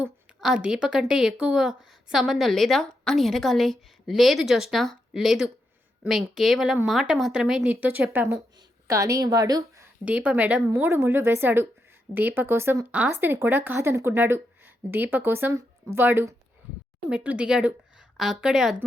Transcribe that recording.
ఆ దీప కంటే ఎక్కువ సంబంధం లేదా అని అనగానే, లేదు జ్యోత్స్న లేదు, మేం కేవలం మాట మాత్రమే నీతో చెప్పాము. కానీ వాడు దీప మేడం 3 ముళ్ళు వేశాడు. దీప కోసం ఆస్తిని కూడా కాదనుకున్నాడు. దీప కోసం వాడు మెట్లు దిగాడు. అక్కడే.